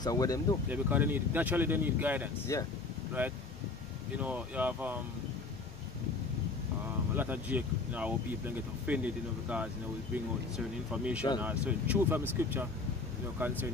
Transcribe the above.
So what them do? Yeah, because they need, naturally they need guidance. Yeah. Right? You know, you have a lot of Jake, you know, how people get offended, you know, because, you know, we bring out certain information or certain truth from the scripture, you know, concerning.